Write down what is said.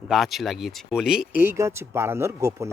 গাছ লাগিয়েছি। বলি এই গাছ বাড়ানোর গোপনীয়।